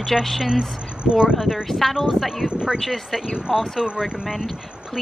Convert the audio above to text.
Suggestions for other saddles that you've purchased that you also recommend, please.